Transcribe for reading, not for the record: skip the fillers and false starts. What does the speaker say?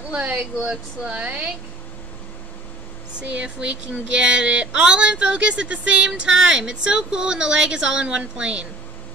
Leg looks like. See if we can get it all in focus at the same time. It's so cool when the leg is all in one plane.